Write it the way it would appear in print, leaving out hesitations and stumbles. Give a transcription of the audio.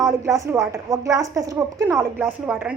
4 గ్లాసులు వాటర్, ఒక గ్లాస్ పెసరపప్పుకి 4 గ్లాసులు వాటర్.